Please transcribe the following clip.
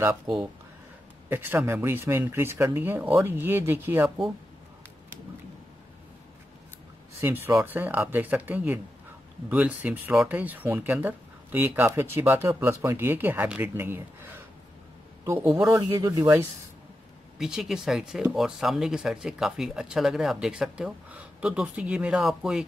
आपको extra memory इसमें increase करनी है। और ये देखिए आपको सिम स्लॉट्स हैं, आप देख सकते हैं ये dual SIM slot है इस फ़ोन के अंदर, तो ये काफ़ी अच्छी बात है। और प्लस पॉइंट ये है कि हाइब्रिड नहीं है। तो ओवरऑल ये जो डिवाइस पीछे की साइड से और सामने की साइड से काफ़ी अच्छा लग रहा है, आप देख सकते हो। तो दोस्तों ये मेरा आपको एक